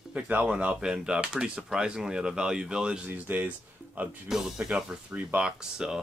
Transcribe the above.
Picked that one up, and pretty surprisingly at a Value Village these days, to be able to pick it up for $3. So.